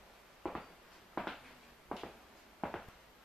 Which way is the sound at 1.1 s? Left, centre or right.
Centre.